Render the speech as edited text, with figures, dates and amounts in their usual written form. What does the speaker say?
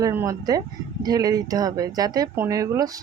মধ্যে ঢেলে দিতে হবে, যাতে পনিরগুলো।